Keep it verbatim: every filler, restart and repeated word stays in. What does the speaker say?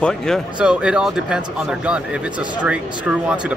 Point, yeah. So it all depends on their gun. If it's a straight screw onto the